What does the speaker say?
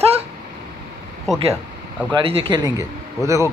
था, हो गया, अब गाड़ी से खेलेंगे। वो देखो।